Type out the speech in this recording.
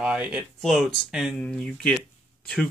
It floats, and you get two